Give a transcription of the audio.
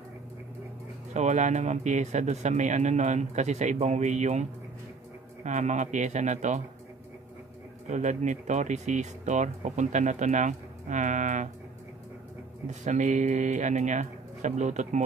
So wala naman pyesa doon sa may ano nun, kasi sa ibang way yung mga pyesa na to. Tulad nito, resistor, papunta na to ng sa may ano niya, sa Bluetooth.